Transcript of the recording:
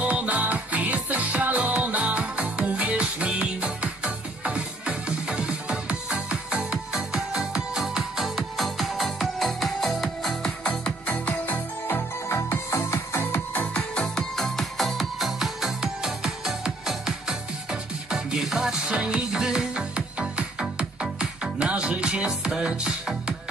Ty jesteś szalona, uwierz mi. Nie patrzę nigdy na życie wstecz.